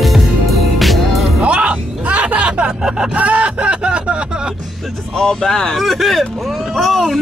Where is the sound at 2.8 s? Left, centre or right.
Centre.